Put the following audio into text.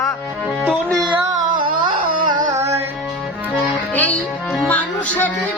দুনিয়ায়। এই মানুষের।